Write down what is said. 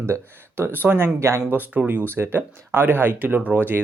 So ഞാൻ gang boss tool use ചെയ്തിട്ട് ആ ഒരു ഹൈറ്റിൽ ഡ്രോ ചെയ്ത്.